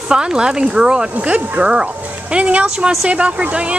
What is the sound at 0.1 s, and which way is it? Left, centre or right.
Speech, centre.